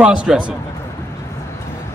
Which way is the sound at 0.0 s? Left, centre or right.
Centre.